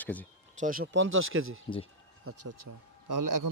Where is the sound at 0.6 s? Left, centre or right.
Right.